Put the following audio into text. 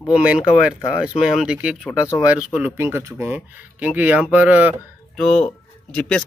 वो मेन का वायर था, इसमें हम देखिए एक छोटा सा वायर उसको लूपिंग कर चुके हैं, क्योंकि यहाँ पर जो जीपीएस।